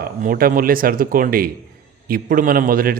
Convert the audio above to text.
మూటాముల్లే సర్దుకోండి. ఇప్పుడు మనం మొదలెడితే.